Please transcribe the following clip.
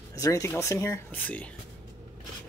Is there anything else in here? Let's see.